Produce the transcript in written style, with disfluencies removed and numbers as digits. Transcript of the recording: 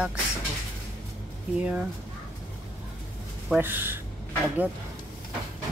Here, fresh baguette.